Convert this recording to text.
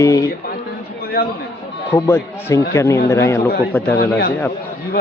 ખૂબ જ સંખ્યાની અંદર અહીંયા લોકો પધારેલા છે.